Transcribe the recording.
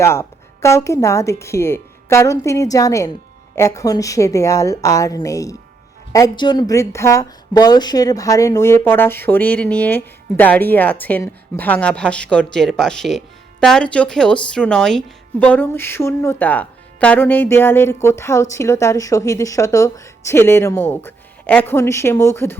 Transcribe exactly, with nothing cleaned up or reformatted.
Up, কাউকে না দেখিয়ে, কারণ তিনি জানেন এখন সে দেয়াল আর নেই। একজন বৃদ্ধা বয়সের ভারে নুয়ে পড়া শরীর নিয়ে দাঁড়িয়ে আছেন ভাঙা ভাস্কর্যের পাশে। তার চোখে অশ্রু নয়, বরং শূন্যতা, কারণ এই দেয়ালের কোথাও ছিল তার শহীদ শত ছেলের মুখ। এখন সে মুখ।